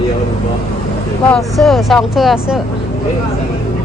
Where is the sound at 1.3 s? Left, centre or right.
Centre.